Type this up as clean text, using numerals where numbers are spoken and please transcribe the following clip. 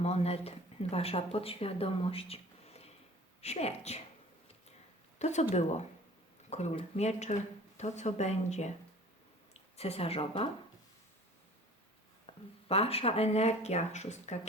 Monet, wasza podświadomość, śmierć. To, co było, król mieczy, to, co będzie, cesarzowa, wasza energia, szóstka.